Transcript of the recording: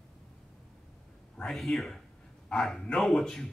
Right here. I know what you